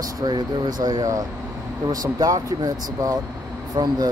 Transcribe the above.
Frustrated. There was some documents about from the